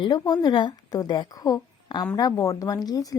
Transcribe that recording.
Hello বন্ধুরা, তো দেখো আমরা বর্ধমান গিয়েছিলাম।